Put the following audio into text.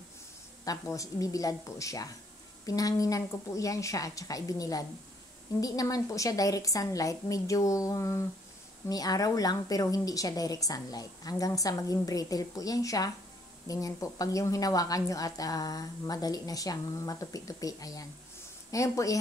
Tapos, ibibilad po siya. Pinahanginan ko po yan siya at saka ibinilad. Hindi naman po siya direct sunlight. Medyo may araw lang pero hindi siya direct sunlight. Hanggang sa maging brittle po yan siya. Ganyan po. Pag yung hinawakan nyo at madali na siyang matupi-tupi. Ayan. Ngayon po,